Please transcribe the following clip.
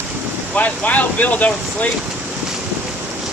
Wild Bill don't sleep.